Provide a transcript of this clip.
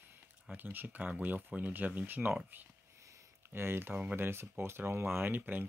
Aqui em Chicago. E eu fui no dia 29. E aí estavam vendendo esse pôster online,